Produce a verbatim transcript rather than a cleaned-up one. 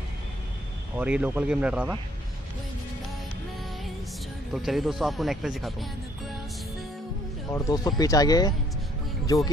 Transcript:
और ये local game लड़ रहा था। तो चलिए दोस्तों आपको नेक्स्ट पिच दिखाता हूँ। और दोस्तों पिच आ गए जो कि।